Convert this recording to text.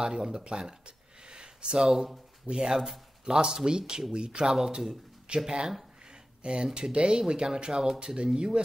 On the planet. So we have last week we traveled to Japan, and today we're going to travel to the newest